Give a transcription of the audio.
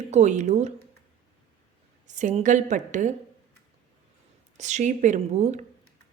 Koilur, Chengalpattu, Sriperumbudur.